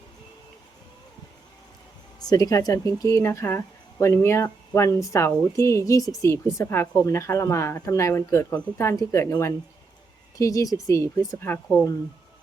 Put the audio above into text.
สวัสดีค่ะอาจารย์พิงกี้นะคะ วันนี้วันเสาร์ที่ 24 พฤษภาคมนะคะ เรามาทำนายวันเกิดของทุกท่านที่เกิดในวัน ที่ 24 พฤษภาคม